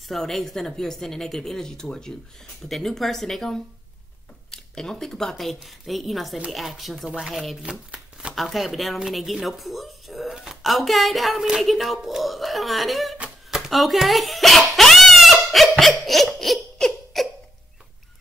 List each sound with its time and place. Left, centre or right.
0.1 s speech: centre
7.9 s shuffling cards: centre
8.4 s speech: centre
13.5 s a sound: centre